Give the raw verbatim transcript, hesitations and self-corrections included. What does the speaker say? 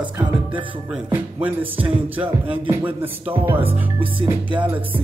Kinda different when it's change up and you in the stars. We see the galaxy.